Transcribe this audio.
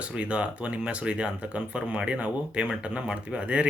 ಹೆಸರು ಇದಾ ಅಥವಾ ನಿಮ್ಮ ಹೆಸರು ಇದೆಯಾ ಅಂತ ಕನ್ಫರ್ಮ್ ಮಾಡಿ ನಾವು ಪೇಮೆಂಟನ್ನು ಮಾಡ್ತೀವಿ. ಅದೇ.